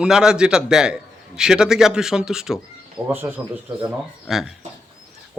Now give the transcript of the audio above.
ওনারা যেটা দেয় সেটা থেকে আপনি সন্তুষ্ট? অবশ্যই সন্তুষ্ট। কেন? হ্যাঁ।